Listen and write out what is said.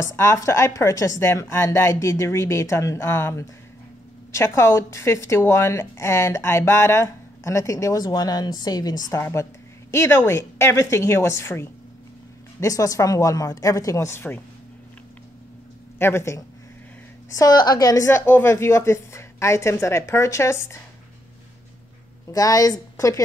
After I purchased them and I did the rebate on Checkout 51 and Ibotta, and I think there was one on Saving Star, but either way, everything here was free. This was from Walmart. Everything was free. Everything. So again, this is an overview of the items that I purchased. Guys, clip your